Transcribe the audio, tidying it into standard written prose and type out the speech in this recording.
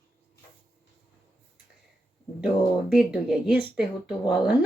До обіду я їсти готувала.